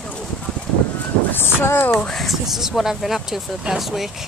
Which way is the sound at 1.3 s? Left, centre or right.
Left.